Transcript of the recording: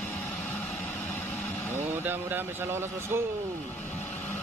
Mudah-mudahan bisa lolos bosku.